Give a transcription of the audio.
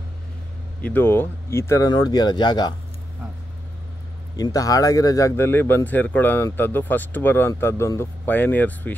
ಇದು ಈ ಥರ ನೋಡಿದ್ಯಲ್ಲ ಜಾಗ, ಇಂಥ ಹಾಳಾಗಿರೋ ಜಾಗದಲ್ಲಿ ಬಂದು ಸೇರ್ಕೊಳ್ಳೋವಂಥದ್ದು ಫಸ್ಟ್ ಬರುವಂಥದ್ದೊಂದು ಪಯನಿಯರ್.